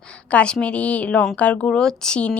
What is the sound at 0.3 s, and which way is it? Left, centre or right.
A woman's voice, left.